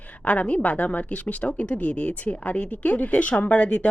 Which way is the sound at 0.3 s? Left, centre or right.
Left.